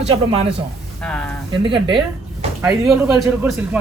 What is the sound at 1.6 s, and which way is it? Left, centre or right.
Speech, centre.